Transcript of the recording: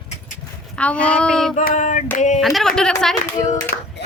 అవో. అందరు కొట్టుర్రు ఒకసారి.